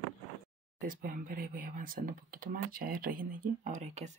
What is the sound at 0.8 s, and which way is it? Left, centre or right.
Speech, right.